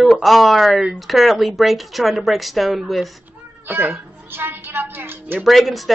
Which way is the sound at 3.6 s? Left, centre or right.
Right.